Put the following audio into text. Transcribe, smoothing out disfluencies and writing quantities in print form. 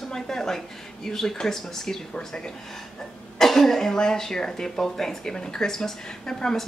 Something like that, like usually Christmas, excuse me for a second. And last year I did both Thanksgiving and Christmas. And I promised